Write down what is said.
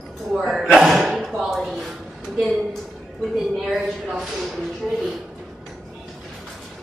For equality within marriage, but also within the Trinity.